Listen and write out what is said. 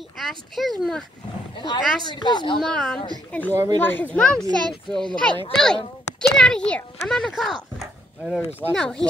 He asked his mom, and his mom said, "Hey, Billy, get out of here! I'm on a call." I know there's lots No, he